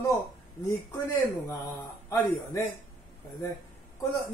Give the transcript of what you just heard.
のニックネームがあるよね。これね。この